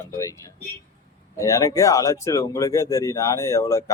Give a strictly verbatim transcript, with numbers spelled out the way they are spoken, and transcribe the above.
பண்றீங்க. எனக்கே அலைச்சல், உங்களுக்கே தெரியும் நானே எவ்வளோ.